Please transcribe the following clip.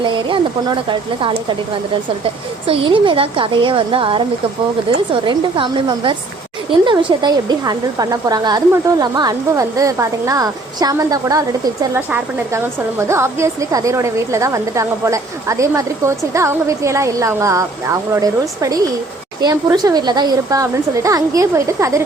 ஏறி அந்த பொண்ணோட கழுத்தில் தாலியை கட்டிட்டு வந்துட்டேன்னு சொல்லிட்டு. ஸோ இனிமே தான் கதையே வந்து ஆரம்பிக்க போகுது. ஸோ ரெண்டு ஃபேமிலி மெம்பர்ஸ் இந்த விஷயத்த எப்படி ஹேண்டில் பண்ண போகிறாங்க. அது மட்டும் இல்லாமல் அன்பு வந்து பார்த்தீங்கன்னா ஷாமந்தா கூட ஆல்ரெடி பிக்சர்லாம் ஷேர் பண்ணியிருக்காங்கன்னு சொல்லும்போது ஆப்வியஸ்லி கதிரோட வீட்டில் தான் வந்துட்டாங்க போல். அதே மாதிரி கோச்சிக்கிட்டு அவங்க வீட்லையெல்லாம் இல்லை, அவங்களோட ரூல்ஸ் படி என் புருஷன் வீட்டில் தான் இருப்பேன் அப்படின்னு சொல்லிட்டு அங்கேயே போயிட்டு கதிர்.